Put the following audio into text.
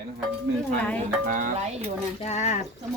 นะครับหนึ่งพันนะครับ ไลฟ์อยู่นะ จ้า